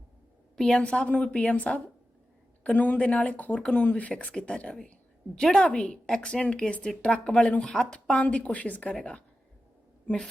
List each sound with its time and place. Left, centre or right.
0.5 s a woman's voice: centre; by 3.5 s left
3.5 s speech: centre
3.8 s a woman's voice: left
9.0 s speech: centre